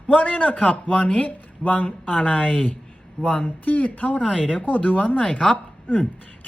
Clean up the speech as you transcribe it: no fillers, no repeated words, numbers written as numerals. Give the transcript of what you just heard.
วันนี้นะครับวันนี้วันอะไร วันที่เท่าไหร่แล้วก็เดือนไหนครับ